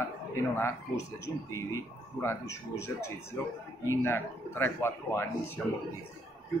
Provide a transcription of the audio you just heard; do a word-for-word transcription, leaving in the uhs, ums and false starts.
e non ha costi aggiuntivi durante il suo esercizio, in tre quattro anni si ammortizza. Più